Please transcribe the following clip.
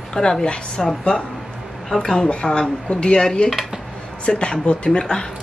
Qaraabi axsaabba, halkan waxaan ku diyaariyey 3 xaboo timir ah.